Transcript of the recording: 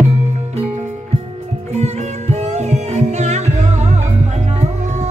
Jarite kawung kono.